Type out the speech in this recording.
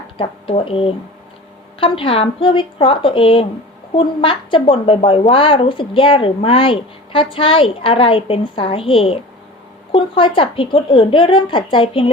กับตัวเอง คำถามเพื่อวิเคราะห์ตัวเอง คุณมักจะบ่นบ่อยๆว่ารู้สึกแย่หรือไม่ ถ้าใช่อะไรเป็นสาเหตุ คุณคอยจับผิดคนอื่นด้วยเรื่องขัดใจเพียง